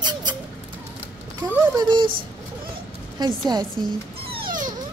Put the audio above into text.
Come on, babies. Hi, Sassy.